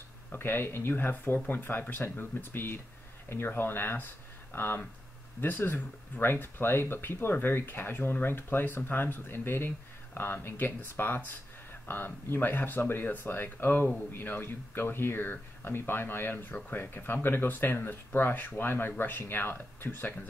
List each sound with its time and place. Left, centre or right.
0.3 s speech: left